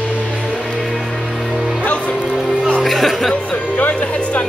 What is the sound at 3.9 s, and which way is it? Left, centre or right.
Music, left.